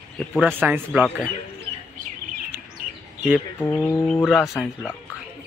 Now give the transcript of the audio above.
ये पूरा science block है, ये पूरा साइंस ब्लॉक।